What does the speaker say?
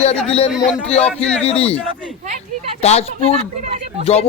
দিলেন মন্ত্রী অখিল গিরি। তাজপুর।